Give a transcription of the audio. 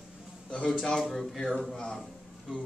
The hotel group here, who